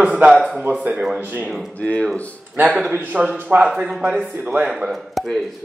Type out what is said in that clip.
Curiosidades com você, meu anjinho. Meu Deus. Na época do vídeo show a gente quase fez um parecido, lembra? Fez.